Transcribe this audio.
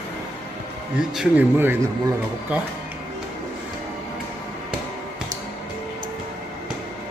2층에 뭐가 있나 올라가 볼까?